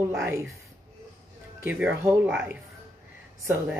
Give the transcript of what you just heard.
Life. Give your whole life so that